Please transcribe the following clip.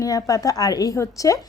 পাতা। আর এই হচ্ছে।